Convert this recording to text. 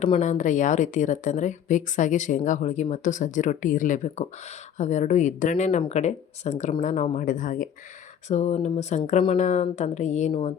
ಸಂಕ್ರಮಣ ಅಂದರೆ ಯಾವ ರೀತಿ ಇರುತ್ತೆ ಅಂದರೆ ಫಿಕ್ಸ್ ಆಗಿ ಶೇಂಗಾ ಹೋಳ್ಗೆ ಮತ್ತು ಸಜ್ಜೆ ರೊಟ್ಟಿ ಇರಲೇಬೇಕು. ಅವೆರಡು ಇದ್ರೇ ನಮ್ಮ ಕಡೆ ಸಂಕ್ರಮಣ ನಾವು ಮಾಡಿದ ಹಾಗೆ. ಸೊ ನಮ್ಮ ಸಂಕ್ರಮಣ ಅಂತಂದರೆ ಏನು?